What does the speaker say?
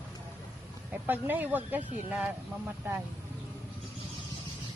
Eh, pag nahiwag kasi, na mamatay.